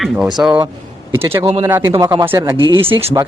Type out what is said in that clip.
No, so, i-check ko muna natin ito mga kamaster. Nag-E6, baka